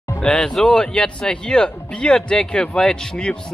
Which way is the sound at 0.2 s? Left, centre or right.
Centre.